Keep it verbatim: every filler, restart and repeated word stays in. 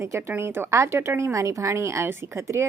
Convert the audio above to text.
ચટણી. તો આ ચટણી મારી ભાણી આયુષી ખત્રીએ.